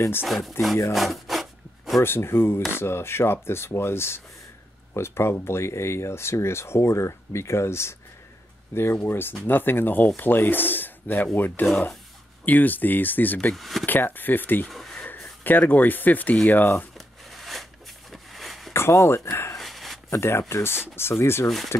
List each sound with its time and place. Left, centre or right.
0.3 s speech: centre
0.9 s rub: centre
2.0 s speech: left
8.9 s speech: left
13.5 s speech: centre
13.8 s speech: left
14.7 s a sound: centre
15.4 s speech: left
17.3 s shuffling cards: centre
18.1 s a sound: centre
18.7 s speech: left
19.5 s a sound: centre
20.1 s speech: left